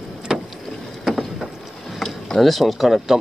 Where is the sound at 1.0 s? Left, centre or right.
Centre.